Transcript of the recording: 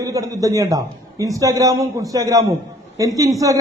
കിടന്ന് യുദ്ധം ചെയ്യണ്ട. ഇൻസ്റ്റാഗ്രാമും കുൻസ്റ്റാഗ്രാമും എനിക്ക് ഇൻസ്റ്റാഗ്രാം.